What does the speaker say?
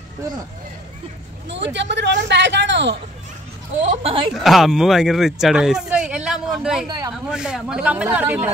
തീർന്നു. $150 ബാഗാണോ? ഓ my. അമ്മ ഭയങ്കര റിച്ചാണ്. കൊണ്ടുപോയി, എല്ലാം അമ്മ കൊണ്ടുപോയി, അമ്മ കൊണ്ടുപോയി, അമ്മ കൊണ്ടുപോയി. കമ്മൽ പറഞ്ഞില്ല.